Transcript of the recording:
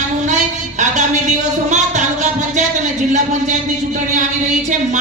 નહીં. આગામી દિવસોમાં તાલુકા પંચાયત અને જિલ્લા પંચાયતની ચૂંટણી આવી રહી છે.